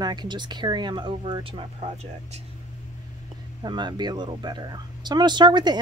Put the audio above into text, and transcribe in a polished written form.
I can just carry them over to my project. That might be a little better. So I'm going to start with the